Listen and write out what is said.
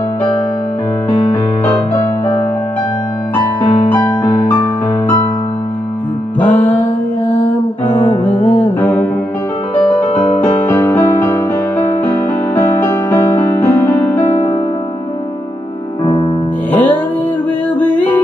Goodbye, I'm going home. And it will be.